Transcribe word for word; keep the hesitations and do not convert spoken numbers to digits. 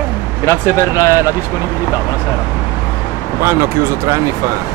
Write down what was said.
Grazie per la disponibilità, buonasera. Qua hanno chiuso tre anni fa.